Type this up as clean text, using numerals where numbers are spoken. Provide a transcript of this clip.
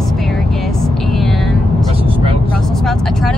Asparagus and Brussels sprouts. Brussels sprouts. I try to